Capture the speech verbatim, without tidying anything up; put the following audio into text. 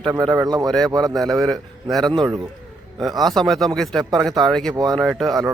വരെ വെള്ളം ഒരേപോലെ നിലവിൽ നിരന്നൊഴുകും. ആ സമയത്ത് നമുക്ക് ഈ സ്റ്റെപ്പ് ഇറങ്ങി താഴേക്ക് പോകാനായിട്ട് അലോ.